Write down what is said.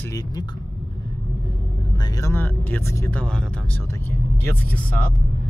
Наследник. Наверное, детские товары там все-таки. Детский сад.